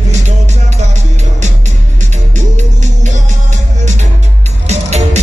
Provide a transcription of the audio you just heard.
Out of Babylon. Oh,